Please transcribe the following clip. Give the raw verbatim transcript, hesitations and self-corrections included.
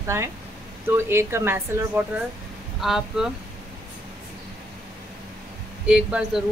है। तो एक माइसेलर वाटर आप एक बार ज़रूर।